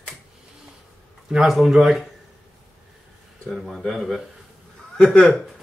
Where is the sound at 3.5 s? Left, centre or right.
Centre.